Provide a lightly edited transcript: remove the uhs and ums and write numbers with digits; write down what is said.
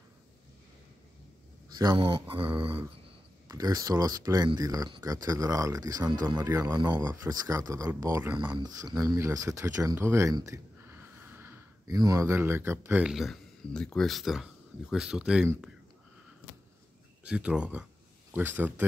Siamo presso la splendida cattedrale di Santa Maria la Nova, affrescata dal Borremans nel 1720. In una delle cappelle di questo tempio si trova questa